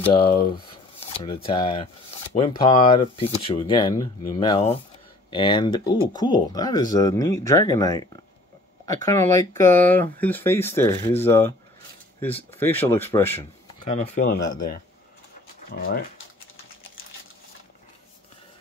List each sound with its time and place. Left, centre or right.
0.1 s speech: centre
13.9 s speech: left